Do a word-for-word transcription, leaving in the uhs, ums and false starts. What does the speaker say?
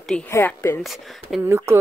Happens and Nuka.